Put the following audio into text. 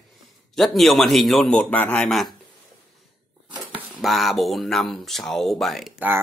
Rất nhiều màn hình luôn, một màn, hai màn, 3, 4, 5, 6, 7, 8.